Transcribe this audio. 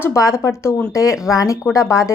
బాధపడుతూ ఉంటే రాణి కూడా బాధ.